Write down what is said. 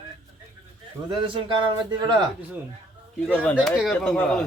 সুদে দিছুন কানার মধ্যে বেড়া। কি করবেন? দেখতে এত পাগল।